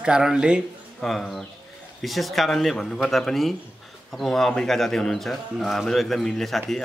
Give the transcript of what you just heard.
कारणले? विशेष कारणले भन्नुपर्दा पनि अब उहाँ अमेरिका जाँदै हुनुहुन्छ, हाम्रो एकदम मिल्ने साथी।